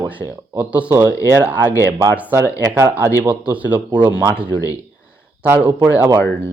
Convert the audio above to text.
বসে। অথচ এর আগে বার্সার একার আধিপত্য ছিল পুরো মাঠ জুড়েই। তার উপরে আবার।